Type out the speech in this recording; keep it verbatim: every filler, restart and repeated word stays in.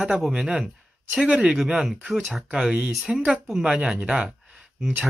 하다 보면은 책을 읽으면 그 작가의 생각뿐만이 아니라 음,